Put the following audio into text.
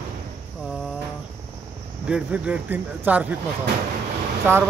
1.5 fit, 1.5 3 4 फिटमा छ। 4।